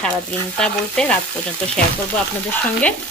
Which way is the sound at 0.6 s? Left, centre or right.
Centre.